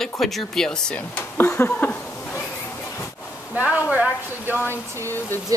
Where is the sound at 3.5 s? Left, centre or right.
Centre.